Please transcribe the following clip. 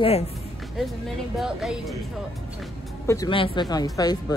Yes. There's a mini belt that you can control. Put your mask back on your face, but.